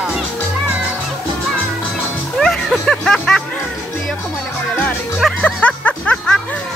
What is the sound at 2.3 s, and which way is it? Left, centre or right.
Music, centre.